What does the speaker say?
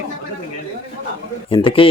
ఇంతకీ.